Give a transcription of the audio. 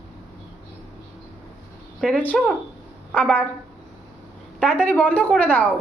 পেরেছো? আবার তাড়াতাড়ি বন্ধ করে দাও।